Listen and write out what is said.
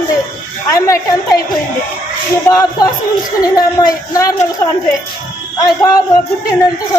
ఆ అమ్మాయి 10th అయిపోయింది. ఈ బాబు కోసం ఉంచుకుని అమ్మాయి నార్మల్ కాన్పే. ఆ బాబు పుట్టినంత.